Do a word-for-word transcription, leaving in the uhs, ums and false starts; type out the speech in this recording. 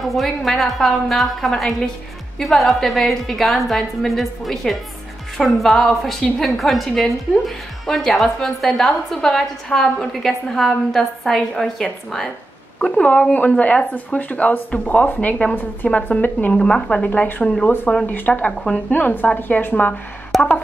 Beruhigen. Meiner Erfahrung nach kann man eigentlich überall auf der Welt vegan sein, zumindest wo ich jetzt schon war, auf verschiedenen Kontinenten. Und ja, was wir uns denn da so zubereitet haben und gegessen haben, das zeige ich euch jetzt mal. Guten Morgen, unser erstes Frühstück aus Dubrovnik. Wir haben uns das Thema zum Mitnehmen gemacht, weil wir gleich schon los wollen und die Stadt erkunden. Und zwar hatte ich hier ja schon mal Haferflocken.